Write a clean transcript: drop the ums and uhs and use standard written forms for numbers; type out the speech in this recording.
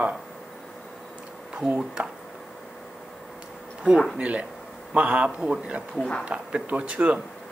ภูตะ พูดนี่แหละ มหาพูดนี่แหละภูตะเป็นตัวเชื่อม